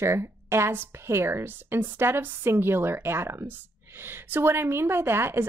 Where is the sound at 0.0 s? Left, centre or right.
Right.